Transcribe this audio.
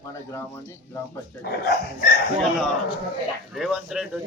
మన గ్రామాన్ని గ్రామ పంచాయతీ. ఇలా రేవంత్ రెడ్డి.